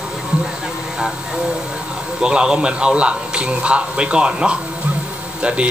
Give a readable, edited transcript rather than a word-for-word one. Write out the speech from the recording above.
พวกเราก็เหมือนเอาหลังพิงพระไว้ก่อนเนาะ จะดี